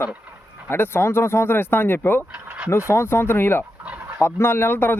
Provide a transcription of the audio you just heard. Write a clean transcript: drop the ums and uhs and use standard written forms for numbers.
అంటే సంవత్సరం సంవత్సరం ఇస్తా అని చెప్పావు, నువ్వు సంవత్సరం సంవత్సరం ఇలా 14 నెలల తర్వాత.